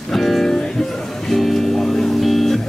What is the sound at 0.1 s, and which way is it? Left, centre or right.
Music, centre.